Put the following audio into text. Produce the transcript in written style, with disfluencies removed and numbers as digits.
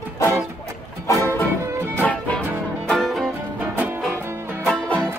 (no speech)